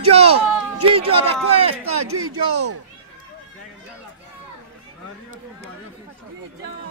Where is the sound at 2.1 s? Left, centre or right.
Right.